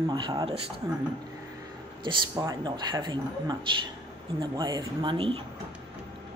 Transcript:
My hardest, and despite not having much in the way of money.